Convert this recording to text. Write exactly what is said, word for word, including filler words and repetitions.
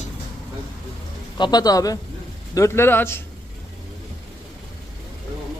Kapat abi. Dörtleri aç.